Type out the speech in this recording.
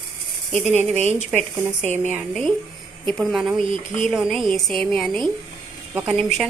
ఇది నేను వేయించి పెట్టుకున్న సేమియా అండి. ఇప్పుడు మనం ఈ ఘీలోనే ఈ సేమియాని ఒక నిమిషం.